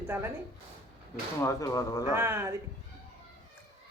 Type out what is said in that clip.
చాలని విష్ణు ఆశీర్వాదం వల్ల. అది.